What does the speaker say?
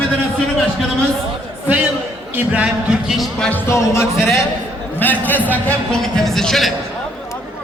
Federasyonu Başkanımız Sayın İbrahim Türkiş başta olmak üzere Merkez Hakem Komitemize şöyle.